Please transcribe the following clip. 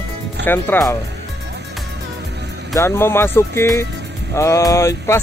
Sentral dan memasuki kelas.